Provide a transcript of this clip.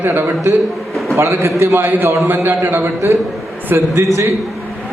ഇടപെട്ട്, വളരെ കൃത്യമായി ഗവൺമെന്റായിട്ട് ഇടപെട്ട് ശ്രദ്ധിച്ച്.